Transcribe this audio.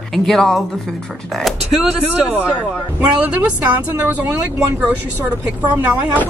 And get all of the food for today. To the store. When I lived in Wisconsin, there was only like one grocery store to pick from. Now I have